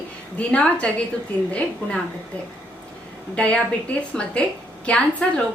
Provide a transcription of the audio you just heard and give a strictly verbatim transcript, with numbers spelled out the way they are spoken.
ದಿನಾ ಜಗಿದು ತಿಂದರೆ ಗುಣ ಆಗುತ್ತೆ. ಡಯಾಬಿಟಿಸ್ ಮತ್ತು ಕ್ಯಾನ್ಸರ್ ರೋಗ.